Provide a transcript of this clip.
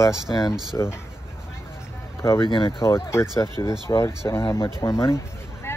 Last stand, so probably gonna call it quits after this rod because I don't have much more money.